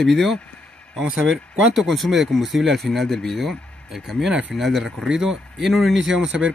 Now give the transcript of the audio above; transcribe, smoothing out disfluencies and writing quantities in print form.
Video vamos a ver cuánto consume de combustible al final del video el camión, al final del recorrido, y en un inicio vamos a ver.